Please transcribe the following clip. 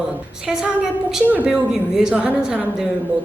세상에 복싱을 배우기 위해서 하는 사람들 뭐.